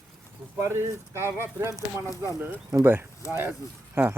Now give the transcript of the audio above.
दुपारी काल रात्री आमच्या मनात झालं जायचं. हां.